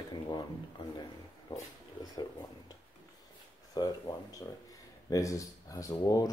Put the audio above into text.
Second one, and then go to the third one. Third one, sorry. This has a wardrobe.